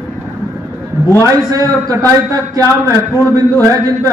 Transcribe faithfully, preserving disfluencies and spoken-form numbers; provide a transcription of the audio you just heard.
बुआई से और कटाई तक क्या महत्वपूर्ण बिंदु है जिन पे।